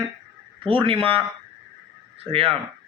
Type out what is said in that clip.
பூர்ணிமா, சரியா?